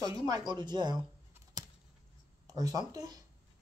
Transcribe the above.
So you might go to jail or something.